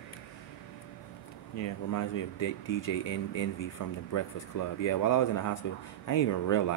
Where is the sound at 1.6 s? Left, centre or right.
Left.